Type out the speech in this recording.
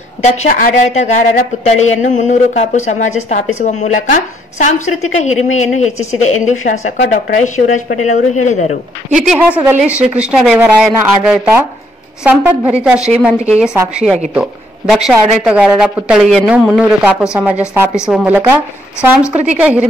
ದಕ್ಷ ಆಡಳಿತಗಾರರ ಪುತ್ಥಳಿಯನ್ನು 300 ಕಾಪು ಸಮಾಜ ಸ್ಥಾಪಿಸುವ ಮೂಲಕ ಸಾಂಸ್ಕೃತಿಕ ಹಿರಿಮೆಯನ್ನು ಹೆಚ್ಚಿಸಿದೆ ಎಂದು ಶಾಸಕ ಡಾ ಎಸ್ ಶಿವರಾಜ್ ಪಟೇಲ್ ಅವರು ಹೇಳಿದರು. ಇತಿಹಾಸದಲ್ಲಿ ಶ್ರೀಕೃಷ್ಣದೇವರಾಯನ ಆಡಳಿತ ಸಂಪದ್ಭರಿತ ಶ್ರೀಮಂತಿಕೆಗೆ ಸಾಕ್ಷಿಯಾಗಿತ್ತು. ದಕ್ಷ ಆಡಳಿತಗಾರರ ಪುತ್ಥಳಿಯನ್ನು 300 ಕಾಪು ಸಮಾಜ ಸ್ಥಾಪಿಸುವ ಮೂಲಕ ಸಾಂಸ್ಕೃತಿಕ.